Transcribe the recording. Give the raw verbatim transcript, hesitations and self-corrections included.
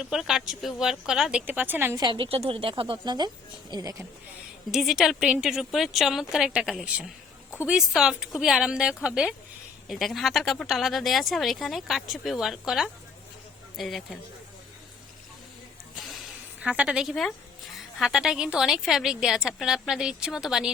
উপর কারচুপি ওয়ার্ক করা দেখতে পাচ্ছেন। আমি ফ্যাব্রিকটা ধরে দেখাবো আপনাদের। এই দেখেন, ডিজিটাল প্রিন্টের উপরে চমৎকার একটা কালেকশন, খুবই সফট, খুবই আরামদায়ক হবে। এই দেখেন, হাতার কাপড়টা আলাদা দেওয়া আছে, আবার এখানে কারচুপি ওয়ার্ক করা। এই দেখেন হাতাটা দেখি ভাইয়া, হাতাটা কিন্তু অনেক ফ্যাব্রিক দেওয়া আছে, আপনারা আপনাদের ইচ্ছে মতো বানিয়ে।